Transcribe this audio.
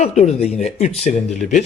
Traktörde de yine 3 silindirli bir